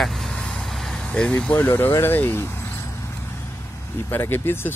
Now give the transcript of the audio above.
En mi pueblo Oro Verde, y para que pienses.